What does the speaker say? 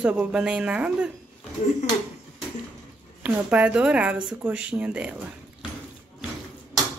Sou boba nem nada. Meu pai adorava essa coxinha dela.